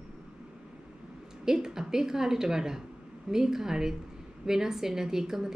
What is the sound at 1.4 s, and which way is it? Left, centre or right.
Speech, centre.